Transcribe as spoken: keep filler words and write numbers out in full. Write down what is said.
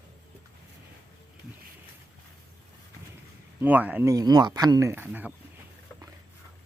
งัวอันนี้งัวพันธุ์เนื้อนะครับ